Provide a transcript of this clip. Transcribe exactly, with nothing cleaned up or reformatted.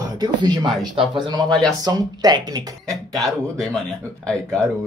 O que eu fiz demais? Tava fazendo uma avaliação técnica. Carudo, hein, mané? Aí, carudo.